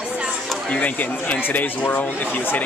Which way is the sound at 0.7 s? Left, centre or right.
Left.